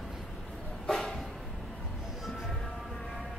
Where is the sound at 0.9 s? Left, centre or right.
Centre.